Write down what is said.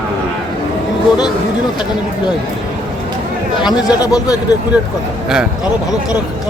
কিন্তু ওটা দুদিনও থাকে না, বিক্রি হয়। আমি যেটা বলবো এটা একুরেট কথা। কারো ভালো, কারো।